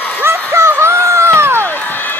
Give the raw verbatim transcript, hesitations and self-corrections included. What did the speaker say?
Let's go Hogs!